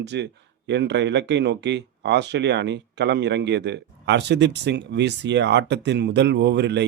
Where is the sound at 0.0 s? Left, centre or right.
Right.